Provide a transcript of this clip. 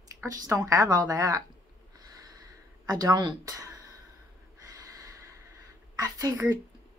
I just don't have all that. I don't. I figured.